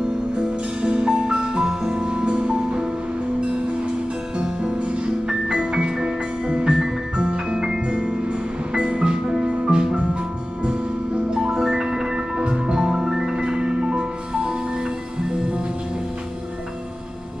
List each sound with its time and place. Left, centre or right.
0.8 s music: right
2.0 s music: right
5.3 s music: right
11.6 s music: centre
12.4 s music: right